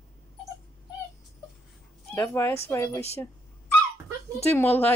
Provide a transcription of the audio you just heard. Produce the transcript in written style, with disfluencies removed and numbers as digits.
Давай, осваивайся. Ты молодец.